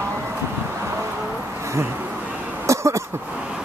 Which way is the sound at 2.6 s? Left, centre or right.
Right.